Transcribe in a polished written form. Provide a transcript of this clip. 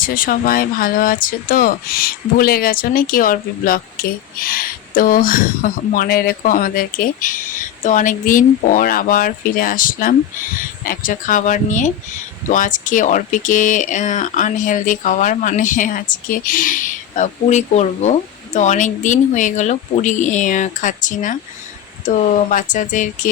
সবাই ভালো আছো তো? ভুলে গেছো নাকি অর্পি ব্লগকে? তো মনে রেখো আমাদেরকে। তো অনেক দিন পর আবার ফিরে আসলাম একটা খাবার নিয়ে। তো আজকে অর্পিকে আনহেলদি খাবার, মানে আজকে পুরি করব। তো অনেক দিন হয়ে গেল পুরি খাচ্ছি না। তো বাচ্চাদেরকে।